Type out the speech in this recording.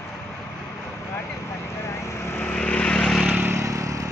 गाड़ी खाली कर।